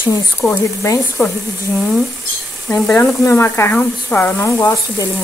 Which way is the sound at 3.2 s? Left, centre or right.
Left.